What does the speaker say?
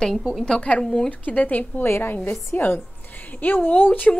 Tempo, então eu quero muito que dê tempo ler ainda esse ano. E o último